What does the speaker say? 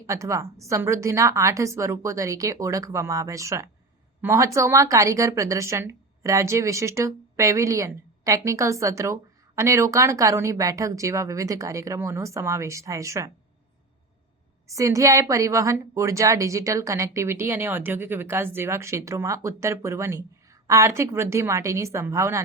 અથવા સમૃદ્ધિના આઠ સ્વરૂપો તરીકે ઓળખવામાં આવે છે. મહોત્સવમાં કારીગર પ્રદર્શન, રાજ્ય વિશિષ્ટ પેવેલિયન, ટેકનિકલ સત્રો અને રોકાણકારોની બેઠક જેવા વિવિધ કાર્યક્રમોનો સમાવેશ થાય છે. સિંધિયાએ પરિવહન, ઉર્જા, ડિજિટલ કનેક્ટિવિટી અને ઔદ્યોગિક વિકાસ જેવા ક્ષેત્રોમાં ઉત્તર પૂર્વની આર્થિક વૃદ્ધિ માટેની સંભાવના.